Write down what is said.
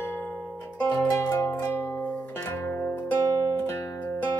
(no speech)